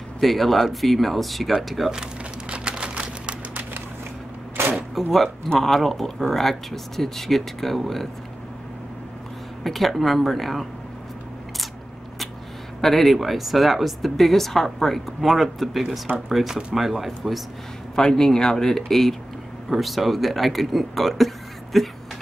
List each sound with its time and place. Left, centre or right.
0.2 s speech: centre
2.5 s typing: right
4.9 s speech: centre
9.6 s speech: centre
12.8 s speech: centre
17.9 s speech: centre